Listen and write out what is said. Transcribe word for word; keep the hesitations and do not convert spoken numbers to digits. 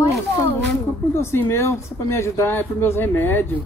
Por favor, compra um docinho meu, só pra me ajudar, é pros meus remédios.